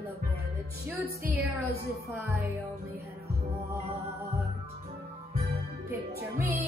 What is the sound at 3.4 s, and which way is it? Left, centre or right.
Music, right.